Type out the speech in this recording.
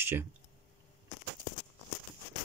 Ještě.